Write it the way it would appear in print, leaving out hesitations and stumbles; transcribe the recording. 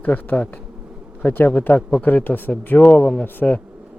Так. Хоча б так покрито все бджолами, все.